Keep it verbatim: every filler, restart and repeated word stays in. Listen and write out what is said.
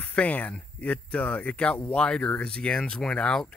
Fan, it, uh, it got wider as the ends went out.